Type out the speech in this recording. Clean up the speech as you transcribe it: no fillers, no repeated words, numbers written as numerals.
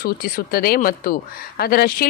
ಸೂಚಿಸುತ್ತದೆ ಮತ್ತು ಅದರ.